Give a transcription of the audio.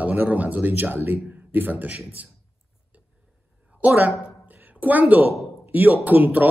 Nel romanzo dei gialli di fantascienza. Ora, quando io controllo